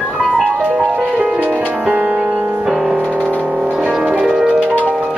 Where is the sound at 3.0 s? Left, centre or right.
Left.